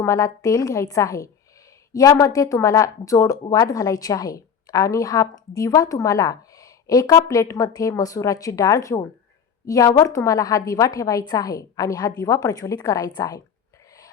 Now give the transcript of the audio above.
तुम्हाला तेल घ्यायचं आहे. यामध्ये तुम्हाला जोड वात घालायची आहे आणि हा दिवा तुम्हाला एका प्लेटमध्ये मसुराची डाळ घेऊन यावर तुम्हाला हा दिवा ठेवायचा आहे आणि हा दिवा प्रज्वलित करायचा आहे.